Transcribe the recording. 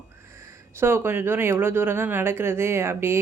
So கொஞ்சம் தூரம், எவ்வளோ தூரம் தான் நடக்கிறது, அப்படியே.